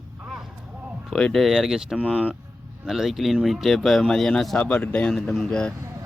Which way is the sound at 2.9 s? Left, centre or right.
Centre.